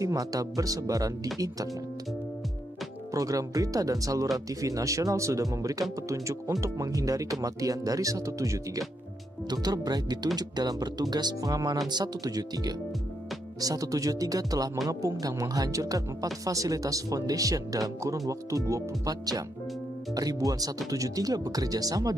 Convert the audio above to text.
Mata bersebaran di internet. Program berita dan saluran TV nasional sudah memberikan petunjuk untuk menghindari kematian dari 173. Dr. Bright ditunjuk dalam bertugas pengamanan 173. 173 telah mengepung dan menghancurkan 4 fasilitas Foundation dalam kurun waktu 24 jam. Ribuan 173 bekerja sama.